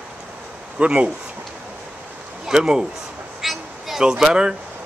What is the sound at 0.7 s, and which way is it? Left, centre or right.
Speech, right.